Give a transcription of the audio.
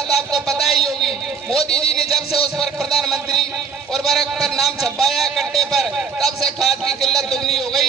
आपको पता ही होगी। मोदी जी ने जब से उस पर प्रधानमंत्री उर्वरक पर नाम छपवाया कट्टे पर, तब से खाद की किल्लत दुगनी हो गई।